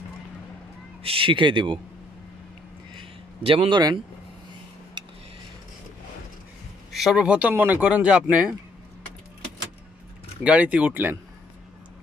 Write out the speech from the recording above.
শিখিয়ে দেব। যেমন ধরেন, সর্বপ্রথম মনে করেন যে আপনি গাড়িতে উঠলেন।